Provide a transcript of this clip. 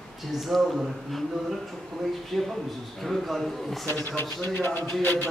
Ceza olarak, bilmem ne olarak çok kolay hiçbir şey yapamıyorsunuz. Kime kalksanız kapısına ya amca ya.